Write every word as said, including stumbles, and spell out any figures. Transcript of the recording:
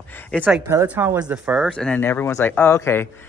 It's like Peloton was the first, and then everyone's like, oh, okay.